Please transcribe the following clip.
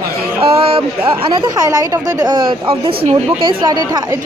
Another highlight of this notebook is that it